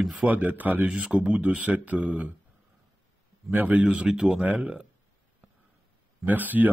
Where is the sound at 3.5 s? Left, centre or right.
Right.